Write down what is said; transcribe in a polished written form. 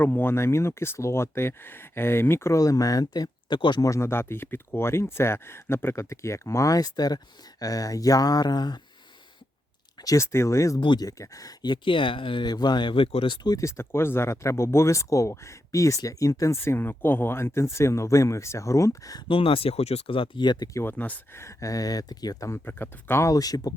Гормони, амінокислоти, мікроелементи. Також можна дати їх під корінь. Це, наприклад, такі як Майстер, Яра, чистий лист, будь-яке, яке ви користуєтесь, також зараз треба обов'язково після інтенсивно, кого інтенсивно вимився ґрунт. Ну, у нас, я хочу сказати, є такі от у нас, такі, там, наприклад, в Калуші.